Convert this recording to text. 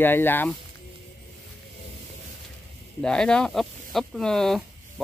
Về làm để đó úp úp.